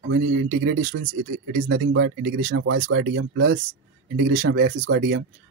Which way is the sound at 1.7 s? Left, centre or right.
Right.